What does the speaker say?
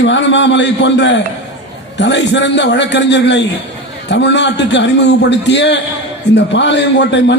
வானமாமலை போன்ற தலை சிறந்த வழக்கறிஞர்களை தமிழ்நாட்டுக்கு அறிமுகப்படுத்திய இந்த பாளையங்கோட்டை.